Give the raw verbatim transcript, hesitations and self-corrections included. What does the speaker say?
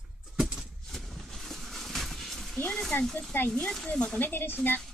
ミュールさんくっさいミュウツーも止めてるしな。